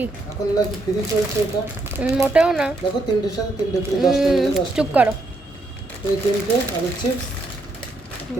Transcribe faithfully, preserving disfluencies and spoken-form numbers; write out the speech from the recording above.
এখন নাকি ফ্রি চলছে এটা। মোটেও না। দেখো, তিনটের সাথে তিনটে ফ্রি, দশটা নিলে দশটা। চুপ করো। এই তিনটে আলুর চিপস।